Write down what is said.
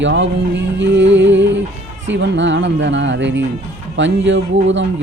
யாவும் நீயே சிவன் ஆனந்தநாதனே. பஞ்சபூதம்.